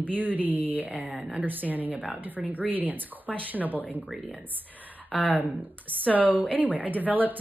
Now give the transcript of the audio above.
Beauty and understanding about different ingredients, questionable ingredients. So anyway, I developed